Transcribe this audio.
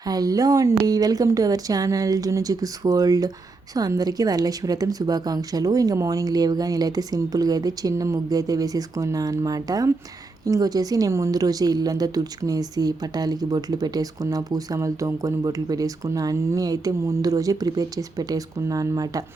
Hello అండి, welcome to our channel Junu Chikku's world. So అందరికీ వరలక్ష్మి వ్రతం శుభాకాంక్షలు. ఇంకా మార్నింగ్ లేవగానే ఇలా అయితే సింపుల్గా అయితే చిన్న ముగ్గు అయితే వేసేసుకున్నా అనమాట. ఇంకొచ్చేసి నేను ముందు రోజే ఇల్లంతా తుడుచుకునేసి పటాలకి బొట్లు పెట్టేసుకున్నా, పూసమలు తోముకొని బొట్లు పెట్టేసుకున్నా, అన్నీ అయితే ముందు రోజే ప్రిపేర్ చేసి పెట్టేసుకున్నా అనమాట.